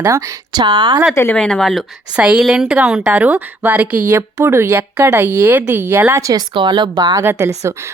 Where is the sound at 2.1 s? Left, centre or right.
Centre; by 6.4 s right.